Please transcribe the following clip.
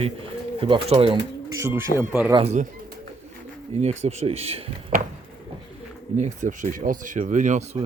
Chyba wczoraj ją przydusiłem parę razy i nie chce przyjść. I nie chce przyjść. Osy się wyniosły.